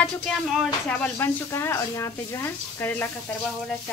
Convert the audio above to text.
आ चुके हैं हम और चावल बन चुका है और यहाँ पे जो है करेला का तरवा हो रहा है।